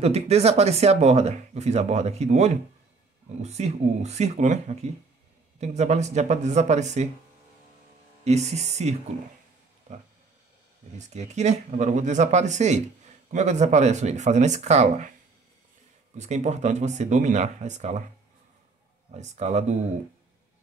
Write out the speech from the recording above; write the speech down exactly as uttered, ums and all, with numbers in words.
Eu tenho que desaparecer a borda. Eu fiz a borda aqui do olho, o, cír-, o círculo, né? Aqui. Eu tenho que desaparecer, desaparecer esse círculo, tá? Eu risquei aqui, né? Agora eu vou desaparecer ele. Como é que eu desapareço ele? Fazendo a escala. Por isso que é importante você dominar a escala. A escala do,